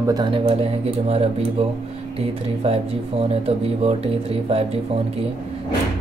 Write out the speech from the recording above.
बताने वाले हैं कि जो हमारा Vivo T3 5G phone है, तो Vivo T3 5G phone की।